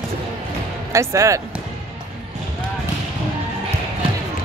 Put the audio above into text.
I said.